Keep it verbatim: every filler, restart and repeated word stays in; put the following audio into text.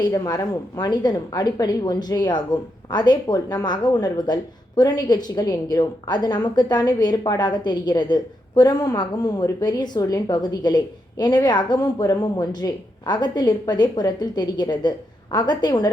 செய்த மரமும் மனிதனும் அடிப்படையில் ஒன்றேயாகும். அதேபோல் நம் அக உணர்வுகள் புற நிகழ்ச்சிகள் என்கிறோம். அது நமக்குத்தானே வேறுபாடாகத் தெரிகிறது. புறமும் அகமும் ஒரு பெரிய சூழலின் பகுதிகளே. எனவே அகமும் புறமும் ஒன்றே. அகத்தில் இருப்பதே புறத்தில் தெரிகிறது. அகத்தை உணர.